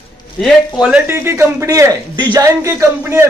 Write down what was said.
ये क्वालिटी की कंपनी है, डिजाइन की कंपनी है।